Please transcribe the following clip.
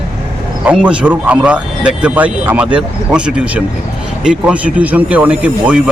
অঙ্গস্বরূপ আমরা দেখতে পাই আমাদের কনস্টিটিউশনকে। এই কনস্টিটিউশনকে অনেকে বই।